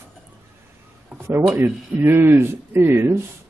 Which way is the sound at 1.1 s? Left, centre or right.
Centre.